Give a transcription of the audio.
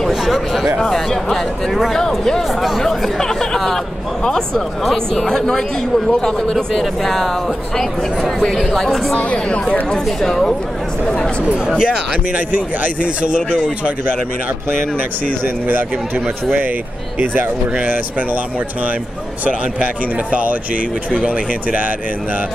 Yeah. Here we go. Yeah, I know. Awesome. Awesome. I had no idea you were local. Talk a little bit about where you'd like to see your characters go. Yeah, I mean, I think it's a little bit what we talked about. I mean, our plan next season, without giving too much away, is that we're going to spend a lot more time sort of unpacking the mythology, which we've only hinted at in the